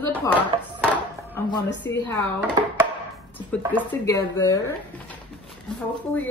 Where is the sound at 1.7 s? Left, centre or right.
Left.